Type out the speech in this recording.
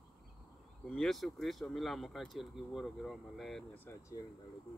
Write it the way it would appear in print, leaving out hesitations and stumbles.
Kuom Yesu Kristo milamo kaachiel gi Wuoro gi Roho Maler, Nyasaye achiel ndalo duto.